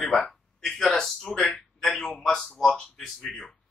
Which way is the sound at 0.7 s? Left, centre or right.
Centre.